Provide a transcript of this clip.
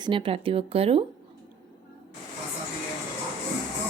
ప్రతి ఒక్కరూ.